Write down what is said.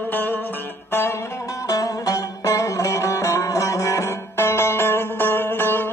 (no speech)